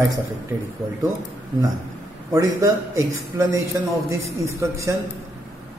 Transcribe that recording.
Bytes affected equal to none. What is the explanation of this instruction?